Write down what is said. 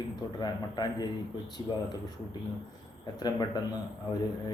തുടരാൻ മട്ടാഞ്ചേരി, കൊച്ചി ഭാഗത്തൊക്കെ ഷൂട്ടിങ് എത്രയും പെട്ടെന്ന് അവർ.